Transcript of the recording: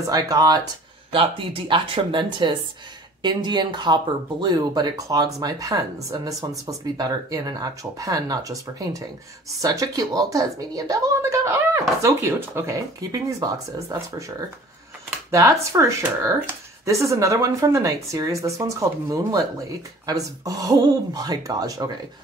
I got the DeAtramentis Indian Copper Blue, but it clogs my pens. And this one's supposed to be better in an actual pen, not just for painting. Such a cute little Tasmanian devil on the cover. Ah, so cute. Okay, keeping these boxes, that's for sure. That's for sure. This is another one from the Night series. This one's called Moonlit Lake. I was, oh my gosh, okay.